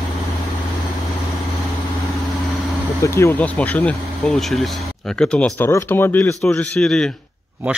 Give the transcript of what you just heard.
Вот такие вот у нас машины получились. Так, это у нас второй автомобиль из той же серии.